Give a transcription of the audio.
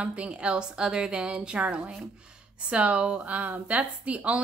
Something else other than journaling. So that's the only